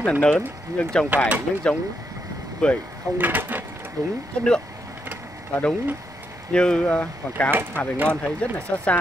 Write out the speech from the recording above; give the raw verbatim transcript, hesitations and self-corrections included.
Là lớn nhưng trồng phải những giống bưởi không đúng chất lượng và đúng như quảng cáo. Hà Bưởi Ngon thấy rất là xót xa.